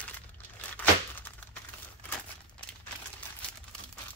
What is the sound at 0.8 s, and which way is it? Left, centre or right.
Crumpling, centre.